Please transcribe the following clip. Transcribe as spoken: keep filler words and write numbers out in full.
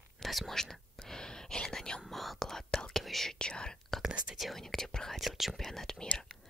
Возможно. Или на нем мало отталкивающие чары, как на стадионе, где проходил чемпионат мира.